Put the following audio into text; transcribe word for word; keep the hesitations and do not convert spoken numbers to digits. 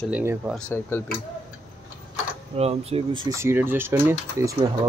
चलेंगे बाहर साइकिल पे आराम से। उसकी सीट एडजस्ट करनी है तो इसमें हवा।